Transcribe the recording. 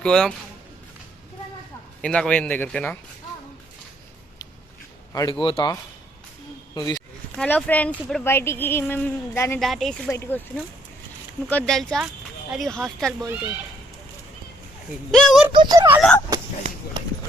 పోదాం. ఇందాక పోయింది దగ్గరికైనా? అడిగి పోతా, నువ్వు తీసు. హలో ఫ్రెండ్స్, ఇప్పుడు బయటికి మేము దాన్ని దాటేసి బయటికి వస్తున్నాం. మీకు ఒకటి తెలుసా, అది హాస్టల్ బోల్తే. ఊరుకొస్తున్నారు.